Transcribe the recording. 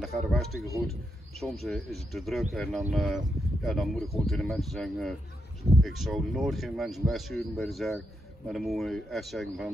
Dat gaat ook hartstikke goed. Soms is het te druk en dan moet ik gewoon tegen de mensen zeggen, ik zou nooit geen mensen wegsturen bij de zaak. Maar dan moet je echt zeggen van.